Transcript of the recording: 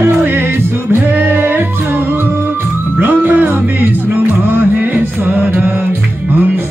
येशू भेट्छु, ब्रह्मा विष्णु महेश्वर।